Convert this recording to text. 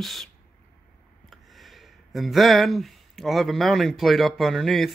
And then I'll have a mounting plate up underneath.